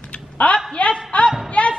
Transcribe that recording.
Up, yes, up, yes.